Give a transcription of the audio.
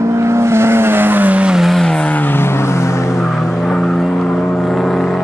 (no speech)